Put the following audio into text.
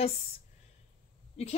You can't.